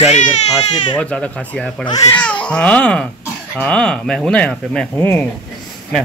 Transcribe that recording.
यार उधर खांसी, बहुत ज़्यादा खांसी आया पड़ा उसे। हाँ हाँ मैं हूँ ना यहाँ पे, मैं हूँ।